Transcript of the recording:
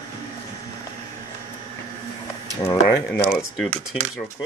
Alright, and now let's do the teams real quick.